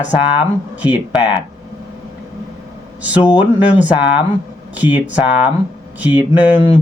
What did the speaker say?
3-8 013-3-1